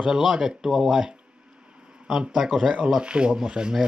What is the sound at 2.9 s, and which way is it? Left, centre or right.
Speech, right.